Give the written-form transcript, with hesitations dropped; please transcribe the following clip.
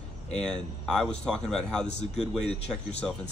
And I was talking about how this is a good way to check yourself and